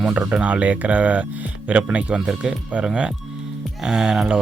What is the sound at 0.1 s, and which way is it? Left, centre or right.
Speech, right.